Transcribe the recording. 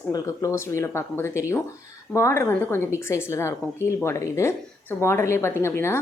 உங்களுக்கு க்ளோஸ் வியூவில் பார்க்கும்போது தெரியும். பார்டர் வந்து கொஞ்சம் பிக் சைஸில் தான் இருக்கும். கீழ் பார்டர் இது. ஸோ பார்டர்லேயே பார்த்திங்க அப்படின்னா.